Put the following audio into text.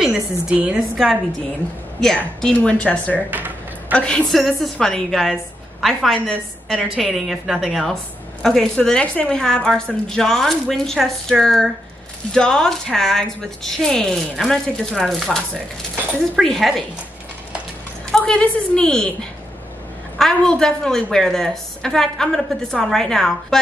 This is Dean. This has got to be Dean. Yeah, Dean Winchester. Okay, so this is funny, you guys. I find this entertaining, if nothing else. Okay, so the next thing we have are some John Winchester dog tags with chain. I'm gonna take this one out of the plastic. This is pretty heavy. Okay, this is neat. I will definitely wear this. In fact, I'm gonna put this on right now. But